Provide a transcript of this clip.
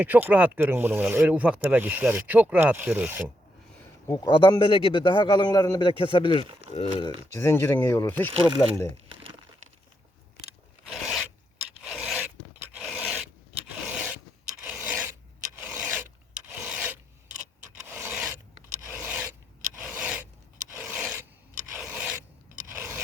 Çok rahat görün bununla. Öyle ufak tefek işleri çok rahat görürsün. Bu adam bele gibi daha kalınlarını bile kesebilir. Zincirin iyi olursa hiç problem değil.